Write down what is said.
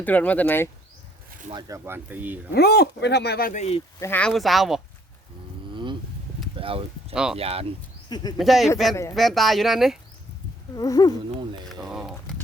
ตรวจมาจากไหน มาจากบ้านตีครับ รู้ไปทำไมบ้านตาอีไปหาผู้สาวบ่ อืมไปเอาจักรยาน ไม่ใช่แฟนตาอยู่นั่นนี่ อยู่นู่นเลย อ๋อ